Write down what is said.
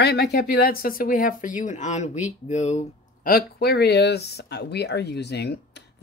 All right, my Capulets, that's what we have for you, and on we go. Aquarius, we are using